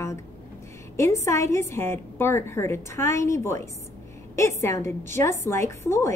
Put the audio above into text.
Inside his head, Bart heard a tiny voice. It sounded just like Floyd.